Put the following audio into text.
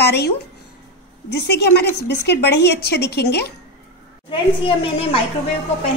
रही हूँ, जिससे कि हमारे बिस्किट बड़े ही अच्छे दिखेंगे। फ्रेंड्स, ये मैंने माइक्रोवेव को पहले